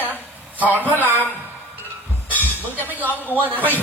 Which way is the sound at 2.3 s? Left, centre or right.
Left.